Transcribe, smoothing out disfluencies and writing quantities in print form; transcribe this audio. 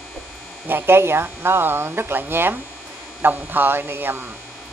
Nhà cái gì đó nó rất là nhám, đồng thời thì.